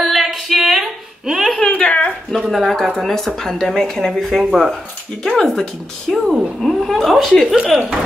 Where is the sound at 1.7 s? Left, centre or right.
Left.